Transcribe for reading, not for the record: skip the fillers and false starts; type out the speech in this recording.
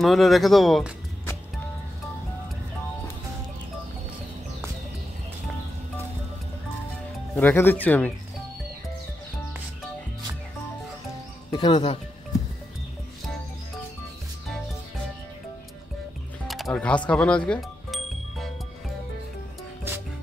নইলে রেখে দেবো। রেখে দিচ্ছি আমি, এখানে থাক। আর ঘাস খাবে না আজকে?